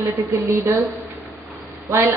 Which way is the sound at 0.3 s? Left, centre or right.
Right.